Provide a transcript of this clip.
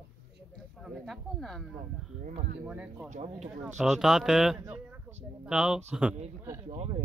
Metà con limone e Salutate. Ciao.